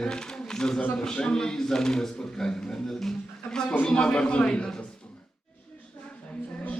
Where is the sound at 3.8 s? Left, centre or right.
Left.